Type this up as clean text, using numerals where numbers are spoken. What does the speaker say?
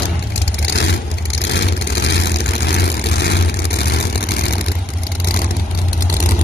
(no speech)